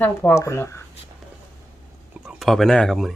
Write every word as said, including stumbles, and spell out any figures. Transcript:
ทางพอพุ่นแล้ว พ่อไปหน้าครับมื้อนี้